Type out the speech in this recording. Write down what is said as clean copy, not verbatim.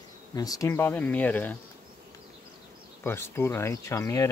În schimb avem miere, păstură aici, miere.